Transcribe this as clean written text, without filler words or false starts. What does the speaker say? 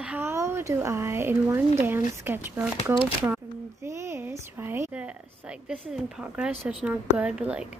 How do I, in one damn sketchbook, go from this, right? This, like, this is in progress, so it's not good, but like,